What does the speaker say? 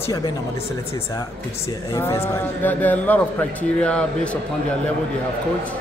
Criteria bɛn na wɔde select saa coach sɛ ɛyɛ first batch? There are a lot of criteria based upon their level they have coached.